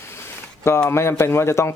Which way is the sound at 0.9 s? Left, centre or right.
Left.